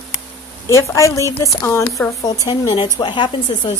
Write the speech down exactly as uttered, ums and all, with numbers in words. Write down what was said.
If I leave this on for a full ten minutes, what happens is those